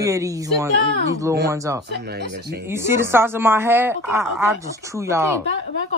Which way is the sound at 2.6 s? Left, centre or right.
Centre.